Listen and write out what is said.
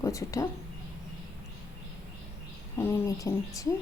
কচুটা আমি মেখে নিচ্ছি।